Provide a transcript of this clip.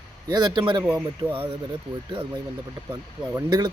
ഏതറ്റം വരെ പോകാൻ പറ്റുമോ ആ വരെ പോയിട്ട് അതുമായി ബന്ധപ്പെട്ട ഫണ്ടുകൾ.